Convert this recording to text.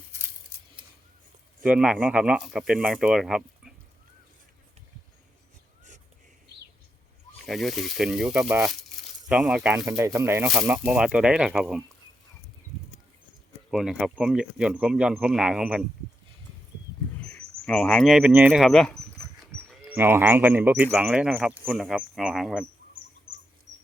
ส่วนมากเนาะครับเนาะก็เป็นบางตัวครับ ก็อยู่ที่ขึ้นอยู่กับบา ซ้อมอาการเพิ่นได้สำใดเนาะครับเนาะบ่ว่าตัวใดล่ะครับผม พูดนะครับผมย่นคมย่อนคมหนาของเพิ่น เงาหางใหญ่เป็นใหญ่นะครับเด้อ เงาหางเพิ่นนี่บ่ผิดหวังเลยนะครับพุ่นนะครับเงาหางเพิ่น